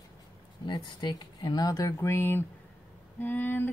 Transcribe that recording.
Let's take another green and